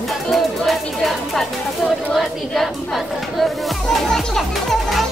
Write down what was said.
1, 2, 3, 4. 1, 2, 3, 4. 1, 2, 3.